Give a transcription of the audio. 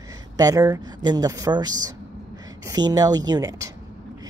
Better than the first female unit.